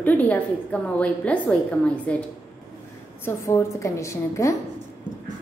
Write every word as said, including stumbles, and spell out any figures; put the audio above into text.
To d of x comma y plus y comma z. So fourth கண்டிஷனுக்கு.